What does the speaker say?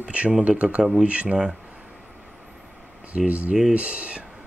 Почему-то, как обычно. Здесь, здесь.